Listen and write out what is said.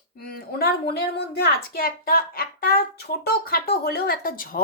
ওনার মনের মধ্যে আজকে একটা ছোটোখাটো হলেও একটা ঝড়।